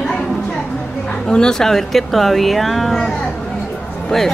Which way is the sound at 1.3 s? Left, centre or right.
Centre.